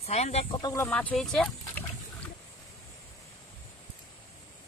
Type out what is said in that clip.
সায়ন দেখ কতগুলো মাছ হয়েছে।